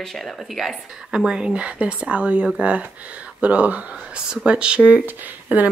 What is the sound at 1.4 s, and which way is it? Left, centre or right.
Speech, right.